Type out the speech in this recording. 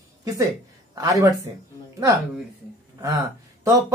किससे? आर्यभट्ट से ना। हाँ, तो।